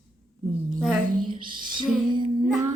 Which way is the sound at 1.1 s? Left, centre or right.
Right.